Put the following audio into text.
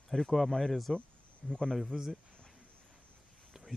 Ariko amaherezo, nk'uko nabivuze.